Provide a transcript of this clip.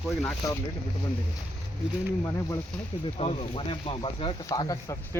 ಹೋಗಿ 4000 ಲೀಟರ್ ಬಿಟ್ಟು ಬಂದಿದೆ. ಇದು ನೀವು ಮನೆ ಬಳಸ್ಕೊಳಕ್ಕೆ ಇದು? ಹೌದು, ಮನೆ ಬಳಸೋಕೆ ಸಾಕಷ್ಟು.